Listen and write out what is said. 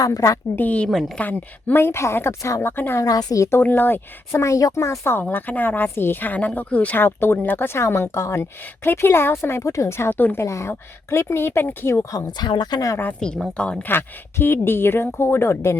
ความรักดีเหมือนกัน ไม่แพ้กับชาวลัคนาราศีตุลเลย สมัยยกมา2ลัคนาราศีค่ะ นั่นก็คือชาวตุลแล้วก็ชาวมังกร คลิปที่แล้วสมัยพูดถึงชาวตุลไปแล้ว คลิปนี้เป็นคิวของชาวลัคนาราศีมังกรค่ะ ที่ดีเรื่องคู่โดดเด่น